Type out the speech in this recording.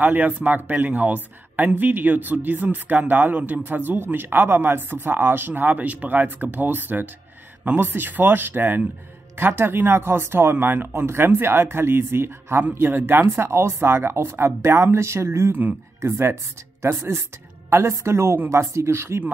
Alias Marc Bellinghaus. Ein Video zu diesem Skandal und dem Versuch, mich abermals zu verarschen, habe ich bereits gepostet. Man muss sich vorstellen, Katharina Kost-Holmein und Remzi Al-Khalisi haben ihre ganze Aussage auf erbärmliche Lügen gesetzt. Das ist alles gelogen, was die geschrieben